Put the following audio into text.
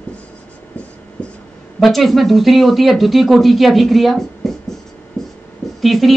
बच्चों इसमें दूसरी होती है द्वितीय कोटि की अभिक्रिया, तीसरी